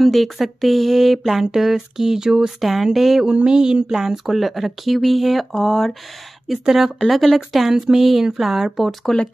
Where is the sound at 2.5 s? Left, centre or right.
Centre.